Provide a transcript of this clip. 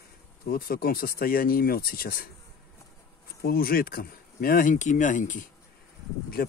То вот в таком состоянии мед сейчас. В полужидком. Мягенький-мягенький. Для